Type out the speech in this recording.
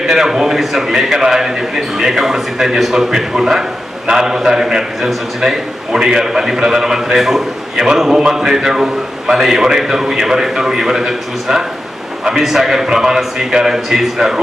వెంటనే home minister లేఖ రాయాలని చెప్పి నేను లేఖ కూడా సిద్ధం చేసుకొని పెట్టుకున్నా. 4వ తారీఖు నాడు రిజల్ట్స్ వచ్చినాయి. మోడీ గారు మళ్ళీ ప్రధానమంత్రి అయ్యారు. ఎవరు హోంమంత్రి అవుతాడు, మళ్ళీ ఎవరైతారు ఎవరైతారు ఎవరైతారు చూసినా అమిత్ షా గారు ప్రమాణ స్వీకారం చేసిన.